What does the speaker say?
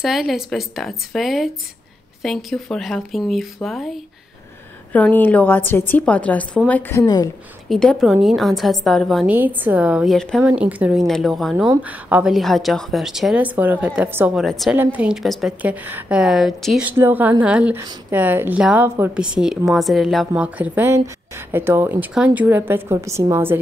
Սա էլ այսպես ստացվեց։ Thank you for helping me fly։ Ռոնիին լողացրեցի, պատրաստվում է քնել։ Ի դեպ, Ռոնին անցած տարվանից երբեմն ինքնուրույն է լողանում, ավելի հաճախ վերջերս, որովհետև սովորեցրել եմ, թե ինչպես պետք է ճիշտ լողանալ, լավ, որպեսզի մազերը լավ մաքրվեն, հետո ինչքան ջուր է պետք, որպեսզի մազերի